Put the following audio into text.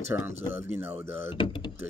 In terms of, you know, the